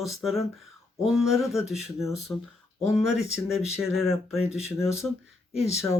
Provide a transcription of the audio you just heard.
Dostların, onları da düşünüyorsun. Onlar için de bir şeyler yapmayı düşünüyorsun. İnşallah.